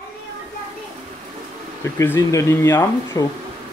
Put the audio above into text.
Tu cuisines de l'igname, chaud.